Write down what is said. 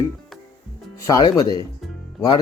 शाळेमध्ये.